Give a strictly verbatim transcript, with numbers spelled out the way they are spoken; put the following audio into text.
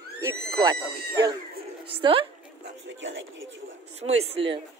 И кот. Что? Вам что, делать нечего? В смысле?